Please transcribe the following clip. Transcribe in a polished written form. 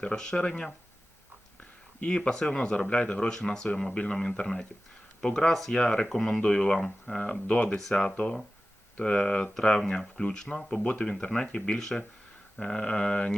Розширення і пасивно заробляйте гроші на своєму мобільному інтернеті. По Grass я рекомендую вам до 10 травня включно побути в інтернеті більше.